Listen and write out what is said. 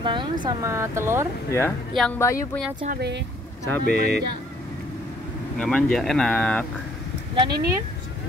Bang sama telur. Ya. Yang Bayu punya cabe. Cabe. Nggak manja, enak. Dan ini?